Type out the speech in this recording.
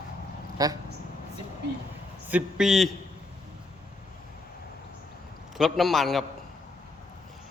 ฮะ 10 ปี 10 ปี รถน้ำมันครับ